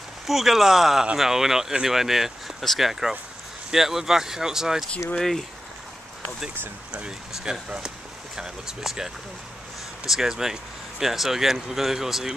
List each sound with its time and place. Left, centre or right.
0.3 s speech: centre
5.1 s speech: centre
6.9 s speech: centre